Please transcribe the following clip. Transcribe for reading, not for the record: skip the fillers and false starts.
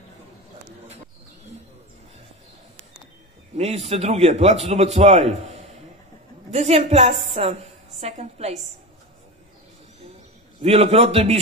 Miejsce drugie, Platz numer 2. Deuxième place. Second place. Wielokrotny mistrz.